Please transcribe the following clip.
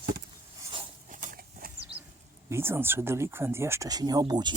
Widząc, że delikwent jeszcze się nie obudzi.